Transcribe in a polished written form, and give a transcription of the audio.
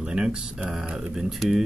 Linux, Ubuntu.